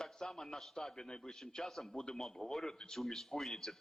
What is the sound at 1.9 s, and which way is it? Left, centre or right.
A man's voice, centre.